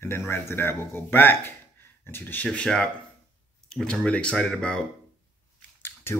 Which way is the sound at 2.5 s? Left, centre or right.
Centre.